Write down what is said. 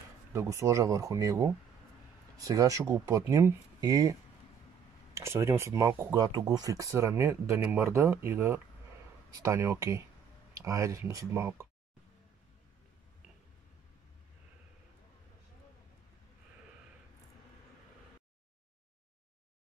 Да го сложа върху него. Сега ще го уплътним и ще видим след малко, когато го фиксираме, да не мърда и да стане окей. Айде, до след малко.